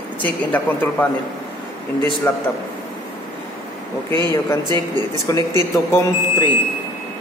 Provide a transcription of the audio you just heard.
Check in the control panel in this laptop. Okay, you can check it is connected to COM3.